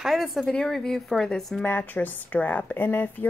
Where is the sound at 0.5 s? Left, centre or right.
Centre.